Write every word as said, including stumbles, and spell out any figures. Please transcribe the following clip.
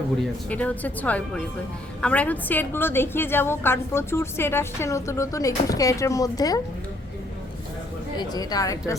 ভরি আছে। এটা হচ্ছে ছয় ভরি করে। আমরা এখন সেটগুলো দেখিয়ে যাব, কারণ প্রচুর সেট আসছে নতুন নতুন একুশ ক্যারেটের মধ্যে। এই যে এটা আরেকটা।